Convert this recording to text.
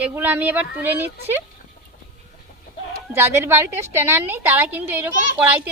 এগুলো আমি এবার তুলে নিচ্ছি। যাদের বাড়িতে স্ট্রেনার নেই তারা কিন্তু এরকম কড়াইতে